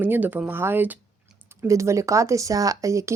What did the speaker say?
Мені допомагають відволікатися якісь.